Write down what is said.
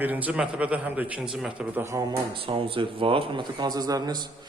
Birinci mərtəbədə, həm də ikinci mərtəbədə hamam, sanuzel var. Hörmətli kanal izləyicilərimiz.